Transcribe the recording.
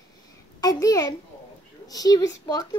And then she was walking.